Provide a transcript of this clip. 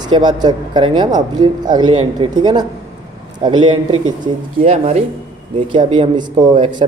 इसके बाद चेक करेंगे हम अगली एंट्री, ठीक है ना। अगली एंट्री किस चीज़ की है हमारी, देखिए अभी हम इसको एक्सेप्ट।